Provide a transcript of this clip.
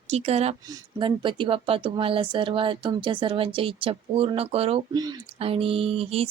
करा. गणपती बाप्पा तुम्हाला तुमच्या सर्वांच्या इच्छा पूर्ण करो आणि हीच.